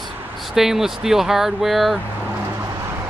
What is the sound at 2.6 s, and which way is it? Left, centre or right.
Music, right.